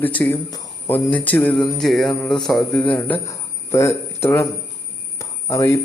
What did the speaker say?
കുടിശ്ശികയും ഒന്നിച്ച് വിതരണം ചെയ്യാനുള്ള സാധ്യതയുണ്ട്. അപ്പോൾ ഇത്തരം അറിയിപ്പ്.